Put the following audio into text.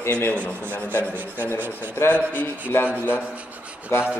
M1, fundamentalmente, sistema nervioso central y glándulas.